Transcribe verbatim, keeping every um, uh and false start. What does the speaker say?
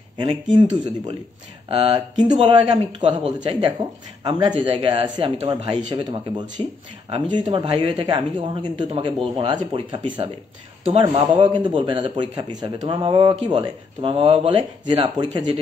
এখানে কিন্তু যদি বলি, কিন্তু বলার আগে আমি একটু কথা বলতে চাই। দেখো, আমরা যে জায়গায় আছি, আমি তোমার ভাই হিসেবে তোমাকে বলছি, আমি যদি তোমার ভাই হয়ে থাকি, আমি কখনো কিন্তু তোমাকে বলবো না যে পরীক্ষা পিছাবে। তোমার মা বাবাও কিন্তু বলবে না যে পরীক্ষা পিছাবে। তোমার মা বাবা কি বলে? তোমার মা বাবা বলে যে না, পরীক্ষা যে।